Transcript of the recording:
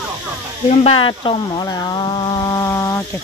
Thứ ba trong mỏ là.